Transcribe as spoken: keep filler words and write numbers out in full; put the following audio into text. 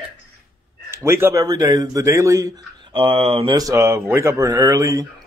Wake up every day. The daily uh, ness of wake up early.